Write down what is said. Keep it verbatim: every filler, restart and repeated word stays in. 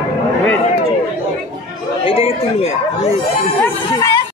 এইটাকে তুলবে। আমি।